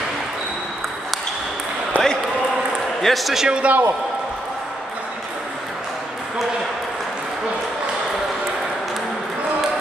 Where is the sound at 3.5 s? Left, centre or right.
Right.